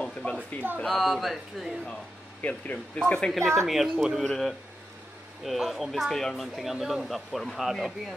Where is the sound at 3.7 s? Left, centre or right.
Centre.